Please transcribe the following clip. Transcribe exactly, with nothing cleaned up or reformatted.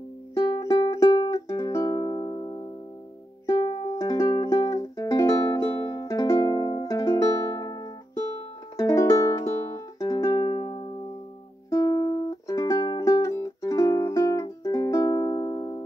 (no speech)